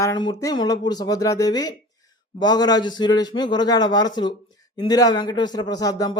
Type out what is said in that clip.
నారాయణమూర్తి, ముళ్లపూడి సుభద్రాదేవి, భోగరాజు సూర్యలక్ష్మి, గురజాడ వారసులు ఇందిరా వెంకటేశ్వర ప్రసాద్ దంపతులు.